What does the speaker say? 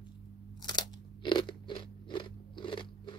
(no speech)